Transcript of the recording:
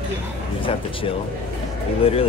We just have to chill. We literally